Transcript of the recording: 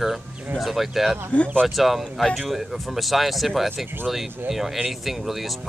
Stuff like that. But I do, from a science standpoint, I think really, anything really is